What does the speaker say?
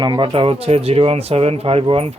নাম্বারটা হচ্ছে 01751।